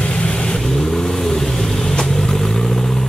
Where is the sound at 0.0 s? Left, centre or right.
Left.